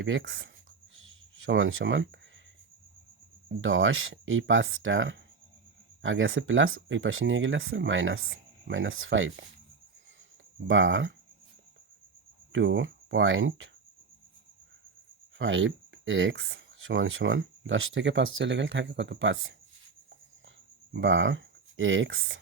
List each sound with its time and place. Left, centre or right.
0.0 s speech: right
0.9 s writing: right
3.6 s speech: right
10.7 s speech: right
12.5 s speech: right
15.4 s speech: right
20.9 s speech: right